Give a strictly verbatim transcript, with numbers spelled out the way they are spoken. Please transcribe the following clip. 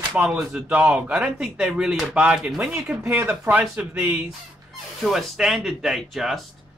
Model is a dog. I don't think they're really a bargain. When you compare the price of these to a standard Datejust,